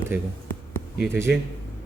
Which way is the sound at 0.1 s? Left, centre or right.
Centre.